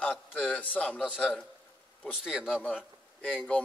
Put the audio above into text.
Att samlas här på Stenhammar en gång.